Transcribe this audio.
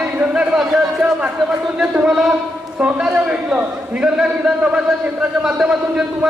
हिंगणघाट वासियांच्या माध्यमातून जे तुम्हाला सहकार्य भेटलं, हिंगणघाट विधानसभाच्या क्षेत्राच्या माध्यमातून जे तुम्हाला.